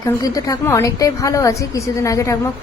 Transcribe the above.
এখন কিন্তু ঠাকুমা অনেকটাই ভালো আছে। কিছুদিন আগে ঠাকুমা